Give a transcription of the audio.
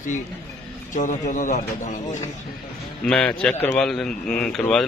14-14 ہزار دا دانہ دے۔ میں چیک کروا۔